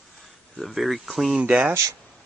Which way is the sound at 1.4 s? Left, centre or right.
Right.